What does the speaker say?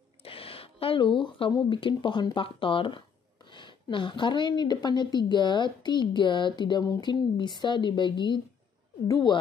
Lalu, kamu bikin pohon faktor. Nah, karena ini depannya 3, 3 tidak mungkin bisa dibagi 2.